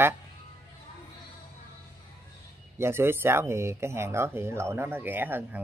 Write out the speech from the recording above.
Giang số X6 thì cái hàng đó thì loại nó rẻ hơn hàng.